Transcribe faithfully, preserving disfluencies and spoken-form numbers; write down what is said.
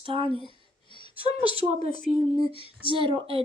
Stanie. Same słabe filmy, zero.